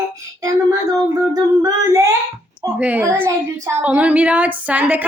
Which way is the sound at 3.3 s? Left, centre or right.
Right.